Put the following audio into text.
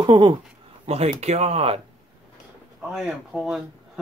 Oh my god. I am pulling.